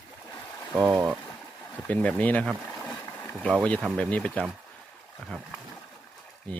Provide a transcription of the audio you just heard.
ก็ จะเป็นแบบนี้นะครับ พวกเราก็จะทำแบบนี้ประจำ นะครับ นี่